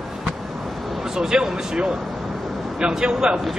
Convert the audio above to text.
那么首先我们使用2500伏。